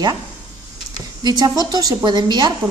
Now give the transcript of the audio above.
Dicha foto se puede enviar por